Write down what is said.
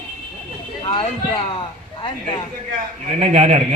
അതെന്താ? അതെന്താ? ഇതന്നെ ഞാൻ ഇറങ്ങാ.